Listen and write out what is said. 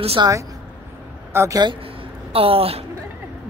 The side. Okay.